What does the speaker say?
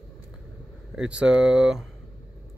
It's a